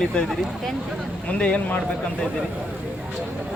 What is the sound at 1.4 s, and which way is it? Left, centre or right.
Speech, centre.